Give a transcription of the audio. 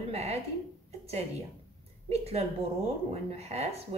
المعادن التالية مثل البورون والنحاس.